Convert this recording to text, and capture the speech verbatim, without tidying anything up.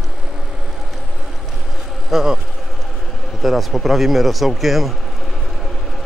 O, to teraz poprawimy rosołkiem.